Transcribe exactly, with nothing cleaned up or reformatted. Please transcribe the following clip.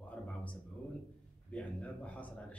وأربعة وسبعين بعنابة، حاصل على.